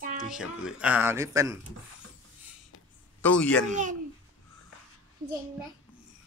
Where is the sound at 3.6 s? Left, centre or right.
Right.